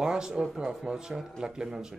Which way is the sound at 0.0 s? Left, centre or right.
Centre.